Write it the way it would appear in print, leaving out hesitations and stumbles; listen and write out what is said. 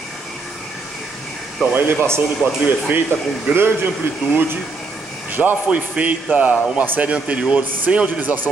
Então, a elevação do quadril é feita com grande amplitude. Já foi feita uma série anterior sem a utilização